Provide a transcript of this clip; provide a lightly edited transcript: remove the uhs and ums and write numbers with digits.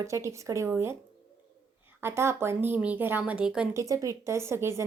पुढच्या टिप्सकडे वळूयात. आता आपण नेहमी घरामध्ये कणकेचं पीठ तर सगळेजण.